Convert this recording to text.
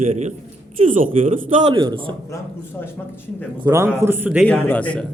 Veriyoruz. Cüz okuyoruz, dağılıyoruz. Ama Kur'an kursu açmak için de mutlaka Kur'an kursu değil burası.